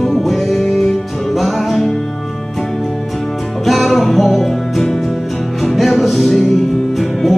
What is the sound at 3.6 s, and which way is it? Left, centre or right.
Music, centre.